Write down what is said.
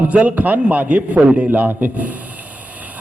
अफजल खान मागे पडलेला आहे.